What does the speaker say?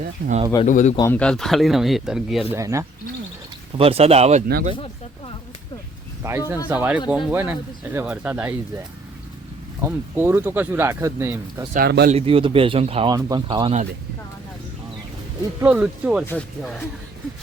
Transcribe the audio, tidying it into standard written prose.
હા, બધું બધું કામકાજ પાડીને અમે ખેતર ઘેર જાય ના. વરસાદ આવે જ ના કોઈ. કાંઈ છે ને, સવારે કોમ હોય ને એટલે વરસાદ આવી જ જાય. આમ કોરું તો કશું રાખે જ નહીં એમ. સાર બાર લીધી હોય તો ભેંસોને ખાવાનું પણ ખાવા ના દે. એટલો લુચ્ચો વરસાદ કહેવાય.